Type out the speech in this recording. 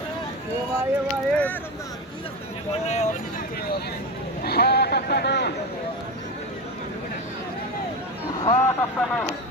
Shot of the day. Shot of the day.